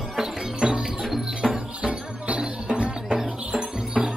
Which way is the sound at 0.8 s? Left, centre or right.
Centre.